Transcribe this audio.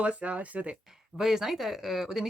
Сюди. Ви знаєте, один